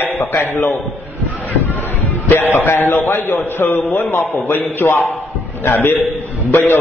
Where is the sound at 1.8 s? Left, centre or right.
Left.